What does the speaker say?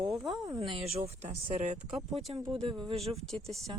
В неї жовта середка потім буде вижовтітися.